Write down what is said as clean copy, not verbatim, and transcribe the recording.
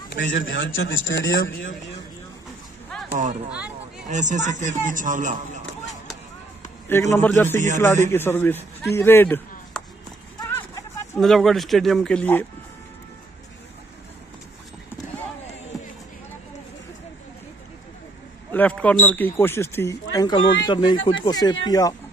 Major Dhyanchand stadium और SS academy Chhawla. एक number Jersey की खिलाड़ी की सर्विस की रेड नजफगढ़ स्टेडियम के लिए। लेफ्ट कॉर्नर की कोशिश थी एंकल होल्ड करने की, खुद को सेव किया।